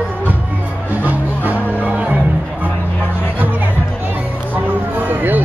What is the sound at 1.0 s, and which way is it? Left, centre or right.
Music, right.